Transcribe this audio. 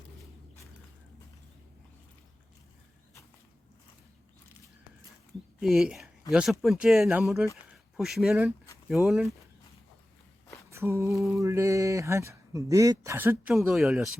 이 여섯 번째 나무를 보시면은 요거는 둘, 넷, 한 네, 다섯 정도 열렸습니다.